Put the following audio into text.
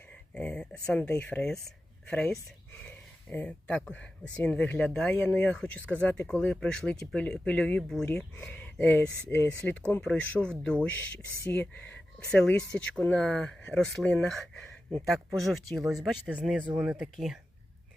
Sunday Fraise. Так, ось він виглядає. Ну, я хочу сказати, коли пройшли ті пильові бурі, слідком пройшов дощ, все листячко на рослинах так пожовтіло. Ось бачите, знизу вони такі.